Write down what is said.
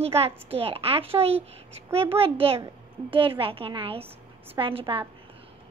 He got scared. Actually, Squidward did recognize SpongeBob.